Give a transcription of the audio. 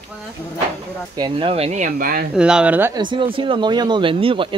Que no venían, va. La verdad que sí, don Silo, no habíamos venido.